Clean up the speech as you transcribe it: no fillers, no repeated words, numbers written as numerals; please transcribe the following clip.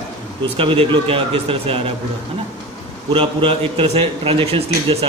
तो उसका भी देख लो क्या किस तरह से आ रहा है पूरा, है ना, पूरा पूरा एक तरह से ट्रांजैक्शन स्लिप जैसा।